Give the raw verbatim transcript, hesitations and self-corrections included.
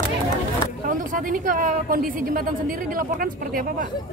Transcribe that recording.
Kalau untuk saat ini ke kondisi jembatan sendiri dilaporkan seperti apa, Pak?